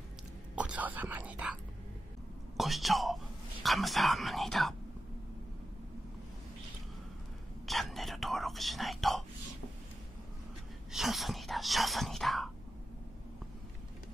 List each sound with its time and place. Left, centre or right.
0.6 s speech: centre
7.6 s whispering: centre
10.9 s whispering: centre